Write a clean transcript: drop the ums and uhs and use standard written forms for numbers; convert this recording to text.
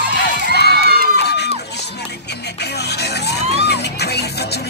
I know you smell it in the air, 'cause I've been in the grave for too